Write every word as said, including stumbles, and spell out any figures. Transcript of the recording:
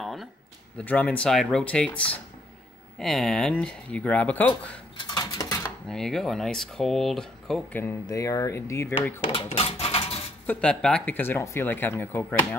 The drum inside rotates, and you grab a Coke. There you go, a nice cold Coke, and they are indeed very cold. I'll just put that back because I don't feel like having a Coke right now.